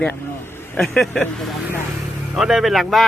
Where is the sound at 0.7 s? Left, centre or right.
Centre.